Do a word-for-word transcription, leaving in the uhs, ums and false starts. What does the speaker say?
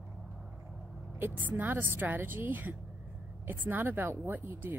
It's not a strategy. It's not about what you do.